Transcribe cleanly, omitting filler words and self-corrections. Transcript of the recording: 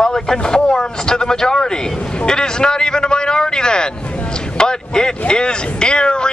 Well, it conforms to the majority. It is not even a minority then. But it is